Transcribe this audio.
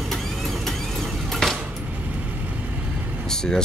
See, that's